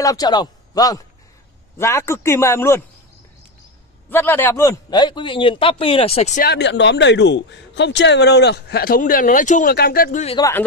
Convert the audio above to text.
5 triệu đồng. Vâng, giá cực kỳ mềm luôn, rất là đẹp luôn. Đấy, quý vị nhìn tắp pi này sạch sẽ, điện đóm đầy đủ, không chê vào đâu được. Hệ thống điện nói chung là cam kết quý vị các bạn.